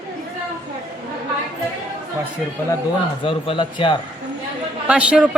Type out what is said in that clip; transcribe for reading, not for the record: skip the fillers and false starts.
500 रुपयाला 2, 1000 रुपयाला 4. 500 रुपये.